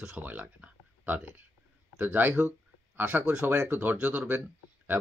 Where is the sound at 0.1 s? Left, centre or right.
Right.